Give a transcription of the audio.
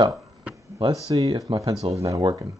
So let's see if my pencil is now working.